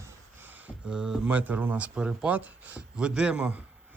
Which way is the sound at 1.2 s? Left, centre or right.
Right.